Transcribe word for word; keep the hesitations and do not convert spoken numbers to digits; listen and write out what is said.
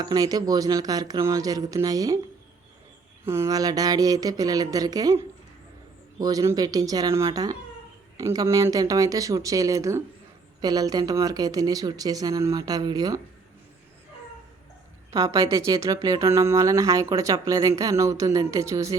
పక్కనైతే భోజనాల కార్యక్రమాలు జరుగుతున్నాయి. వాళ్ళ డాడీ అయితే పిల్లలిద్దరికీ భోజనం పెట్టించారనమాట. ఇంకా మేము తినటం అయితే షూట్ చేయలేదు, పిల్లలు తినటం వరకు అయితేనే షూట్ చేశాను అనమాట వీడియో. పాప అయితే చేతిలో ప్లేట్ ఉండడం వలన హాయ్ కూడా చెప్పలేదు, ఇంకా నవ్వుతుంది అంతే చూసి.